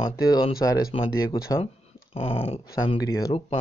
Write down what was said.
त्यो अनुसार यसमा दिएको छ सामग्रीहरू।